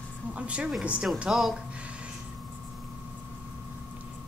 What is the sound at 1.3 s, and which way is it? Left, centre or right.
Speech, centre.